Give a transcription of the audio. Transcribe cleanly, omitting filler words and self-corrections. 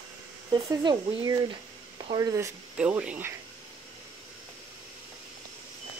This is a weird part of this building.